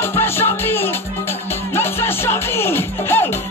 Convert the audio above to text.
Pressure me. No pressure me. Hey.